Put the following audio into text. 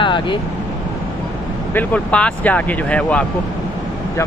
आगे बिल्कुल पास जाके जो है वो आपको।